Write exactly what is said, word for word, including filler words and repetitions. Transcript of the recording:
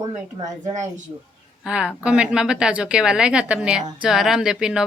કોમેન્ટમાં જણાવીશું. હા, કોમેન્ટમાં બતાવજો કેવા લાગ્યા તમને. જો આ રામદેવ પીરનો.